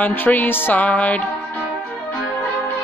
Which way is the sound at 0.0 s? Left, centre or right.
Left.